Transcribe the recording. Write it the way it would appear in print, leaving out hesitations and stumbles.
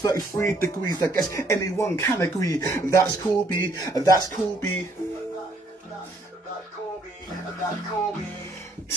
33 degrees, I guess anyone can agree. That's cool, B. That's cool, B. That's cool, B. That's cool, B.